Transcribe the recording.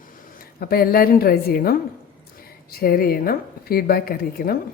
അപ്പോൾ എല്ലാവരും ട്രൈ ചെയ്യണം, ഷെയർ ചെയ്യണം, ഫീഡ്ബാക്ക് അറിയിക്കണം.